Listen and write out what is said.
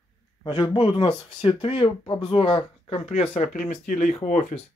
Значит, будут у нас все три обзора компрессора, переместили их в офис.